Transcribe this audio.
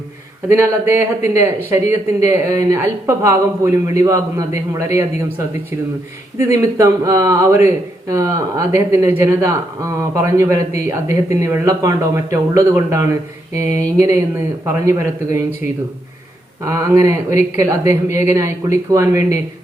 അതിനാൽ അദ്ദേഹത്തിന്റെ ശരീരത്തിന്റെ അല്പഭാഗം പോലും വെളിവാകുന്ന അദ്ദേഹം വളരെയധികം ശ്രദ്ധിച്ചിരുന്നു. ഇത് നിമിത്തം അവർ അദ്ദേഹത്തിന്റെ ജനത പറഞ്ഞു പരത്തി അദ്ദേഹത്തിന് വെള്ളപ്പാണ്ടോ മറ്റോ ഉള്ളത് കൊണ്ടാണ് ഇങ്ങനെയെന്ന് പറഞ്ഞു പരത്തുകയും ചെയ്തു. അങ്ങനെ ഒരിക്കൽ അദ്ദേഹം ഏകനായി കുളിക്കുവാൻ വേണ്ടി